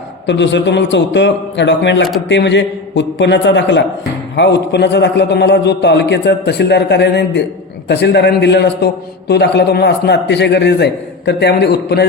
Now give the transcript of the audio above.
तर दुसरं तुम्हाला चौथं डॉक्युमेंट लागतं ते म्हणजे उत्पन्नाचा दाखला. हा उत्पन्नाचा दाखला तुम्हाला जो तालुक्याचा तहसीलदार कार्यालयाने तहसीलदारांनी दिलेला असतो, तो दाखला तुम्हाला असणं अतिशय गरजेचं आहे. तर त्यामध्ये उत्पन्नाच्या